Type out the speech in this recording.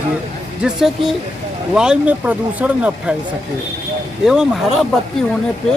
जिससे कि वायु में प्रदूषण न फैल सके एवं हरा बत्ती होने पे।